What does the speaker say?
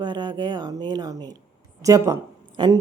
ஆமேன், ஆமேன். ஜெபம்.